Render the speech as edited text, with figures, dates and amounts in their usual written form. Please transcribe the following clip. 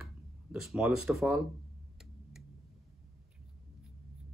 The smallest of all.